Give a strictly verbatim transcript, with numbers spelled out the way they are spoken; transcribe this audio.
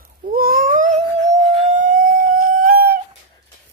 Whoa!